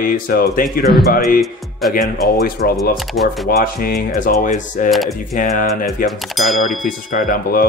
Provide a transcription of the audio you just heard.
So thank you to everybody, again, always for all the love, support, for watching. As always, if you can, if you haven't subscribed already, please subscribe down below.